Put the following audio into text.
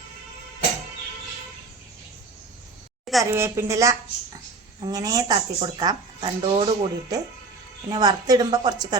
കറിവേപ്പിന്റെ ഇല അങ്ങനെ താത്തി കൊടുക്കാം തണ്ടോട് കൂടിയിട്ട്. പിന്നെ വറുത്തിടുമ്പോൾ കുറച്ച്.